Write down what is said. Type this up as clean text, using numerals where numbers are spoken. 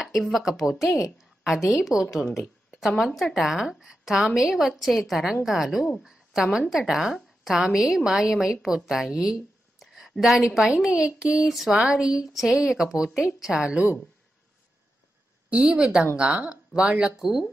ఇవ్వకపోతే అదే పోతుంది. తమంతటా తామే వచ్చే తరంగాలు తమంతటా తామే మాయమైపోతాయి. దానిపైన ఎక్కి స్వారీ చేయకపోతే చాలు. ఈ విధంగా వాళ్లకు.